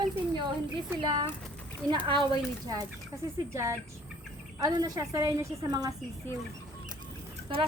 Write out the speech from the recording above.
Pansin nyo, hindi sila inaaway ni Judge. Kasi si Judge, ano na siya, sanay na siya sa mga sisiw. Wala.